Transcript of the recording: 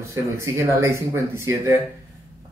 Se lo exige la ley 57.